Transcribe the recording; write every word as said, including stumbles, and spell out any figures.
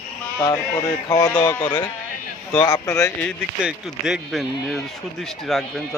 তারপরে খাওয়া দাওয়া করে। তো আপনারা এই দিকটা একটু দেখবেন, সুদৃষ্টি রাখবেন।